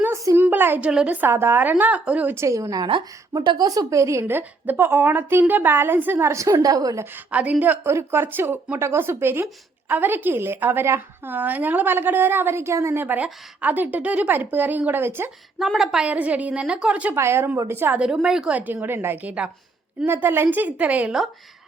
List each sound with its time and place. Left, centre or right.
0.3 s a sound: right
0.8 s a woman's voice: centre
1.0 s a woman's voice: right
2.3 s a woman's voice: right
3.3 s a woman's voice: right
7.3 s a woman's voice: centre
7.9 s a woman's voice: right
13.1 s a woman's voice: right
15.5 s a woman's voice: centre
16.0 s a woman's voice: right
17.2 s a woman's voice: right
18.0 s a woman's voice: centre
18.5 s a woman's voice: right
20.1 s a woman's voice: right